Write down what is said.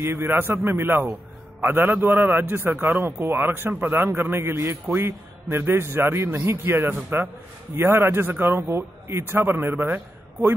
विरासत में मिला हो, अदालत द्वारा राज्य सरकारों को आरक्षण प्रदान करने के लिए कोई निर्देश जारी नहीं किया जा सकता। यह राज्य सरकारों को इच्छा पर निर्भर है। कोई।